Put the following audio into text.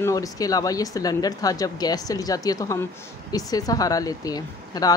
और इसके अलावा ये सिलेंडर था, जब गैस चली जाती है तो हम इससे सहारा लेते हैं। रात।